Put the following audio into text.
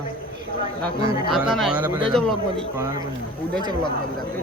दाखवून आता नाही, उद्याच्या ब्लॉग मध्ये. कोणाला पण नाही. उद्याच्या ब्लॉग मध्ये दाखव.